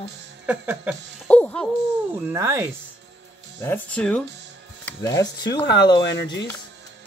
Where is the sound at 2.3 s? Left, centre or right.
Centre.